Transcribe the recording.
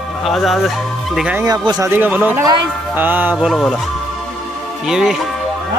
आज आज दिखाएंगे आपको शादी का व्लॉग। हाँ बोलो बोलो। ये भी।